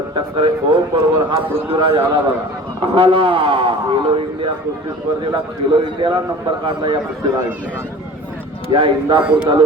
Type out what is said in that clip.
टक्कर ओम बरोबर हा पृथ्वीराज आला बघा. आला. खेलो इंडिया कुस्ती स्पर्धेला खेलो इंडियाला नंबर काढला या पृथ्वीराज या इंदापूर तालुक्यात.